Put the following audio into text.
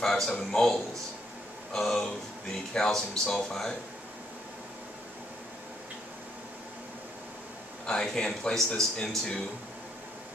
57 moles of the calcium sulfide. I can place this into